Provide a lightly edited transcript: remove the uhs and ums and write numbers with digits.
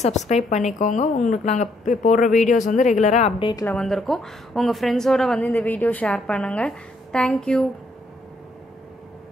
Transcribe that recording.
Subscribe பண்ணிக்கோங்க. உங்களுக்கு நாங்கள் போடுற வீடியோஸ் வந்து ரெகுலராக அப்டேட்டில் வந்திருக்கும். உங்கள் ஃப்ரெண்ட்ஸோடு வந்து இந்த வீடியோ ஷேர் பண்ணுங்கள். Thank you.